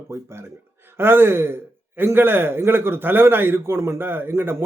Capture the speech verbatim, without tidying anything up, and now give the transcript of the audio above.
போய் பாருங்கள். அதாவது எங்களை எங்களுக்கு ஒரு தலைவனாக இருக்கணுமெண்டா எங்கள்ட.